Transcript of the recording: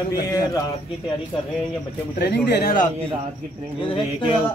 अभी ये रात की तैयारी कर रहे हैं, ये बच्चे ट्रेनिंग दे रहे हैं रात की। रात की ट्रेनिंग दे के।